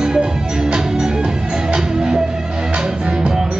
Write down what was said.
Everybody.